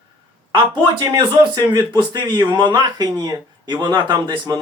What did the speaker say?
А потім і зовсім відпустив її в монахині, і вона там десь.